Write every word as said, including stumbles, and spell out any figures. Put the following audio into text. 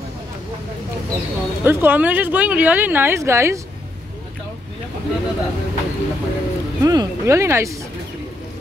This combination is going really nice, guys. Hmm, really nice.